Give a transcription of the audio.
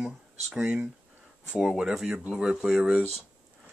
Screen for whatever your Blu-ray player is.